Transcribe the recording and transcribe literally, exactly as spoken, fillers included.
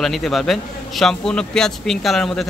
নিতে পারবেন। সম্পূর্ণ পেঁয়াজ পিঙ্ক কালারের মধ্যে।